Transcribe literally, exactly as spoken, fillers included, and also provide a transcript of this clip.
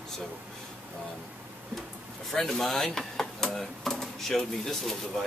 So um, a friend of mine uh, showed me this little device.